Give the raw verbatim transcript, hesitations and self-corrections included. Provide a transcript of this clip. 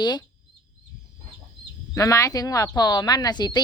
มันหมายถึงว่าพ่อมันน่ะสิตี